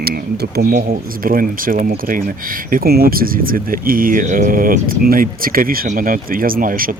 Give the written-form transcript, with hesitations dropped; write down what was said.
Допомогу Збройним силам України. В якому обсязі це йде? І найцікавіше мене, от я знаю, що